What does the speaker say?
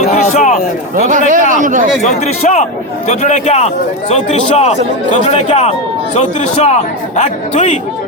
3400, 14 টাকা, 3400, 14 টাকা, 3400, 14 টাকা, 3400, 1 2।